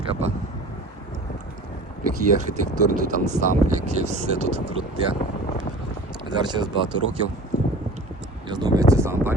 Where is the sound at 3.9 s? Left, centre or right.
Right.